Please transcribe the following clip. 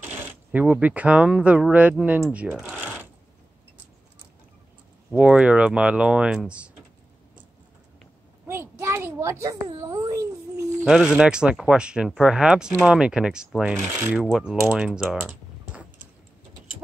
He will become the Red Ninja. Warrior of my loins. Wait, Daddy, what does loins mean? That is an excellent question. Perhaps Mommy can explain to you what loins are.